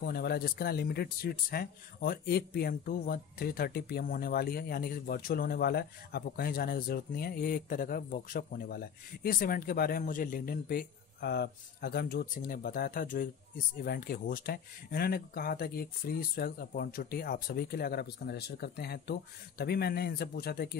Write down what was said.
होने वाला है, जिसके ना लिमिटेड सीट्स हैं और 1 PM to 3:30 PM होने वाली है, यानी कि वर्चुअल होने वाला है, आपको कहीं जाने की जरूरत नहीं है। ये एक तरह का वर्कशॉप होने वाला है। इस इवेंट के बारे में मुझे लिंक्डइन पे अगमजोत सिंह ने बताया था, जो इस इवेंट के होस्ट हैं। इन्होंने कहा था कि एक free swag opportunity आप सभी के लिए, अगर आप इसका रजिस्टर करते हैं तो। तभी मैंने इनसे पूछा था कि।